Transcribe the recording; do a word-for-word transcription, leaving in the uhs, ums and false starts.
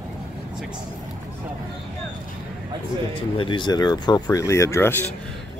Six, seven. We got some ladies that are appropriately addressed.